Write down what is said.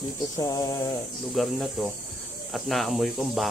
Dito sa lugar na to at naamoy ko ang baho.